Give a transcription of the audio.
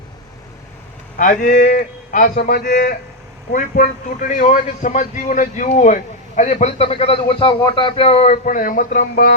આજે આ સમાજે કોઈ પણ ચૂંટણી હોય કે સમાજ જીવન જીવવું હોય, આજે ભલે તમે કદાચ ઓછા વોટ આપ્યા હોય, પણ હેમંતરામબા.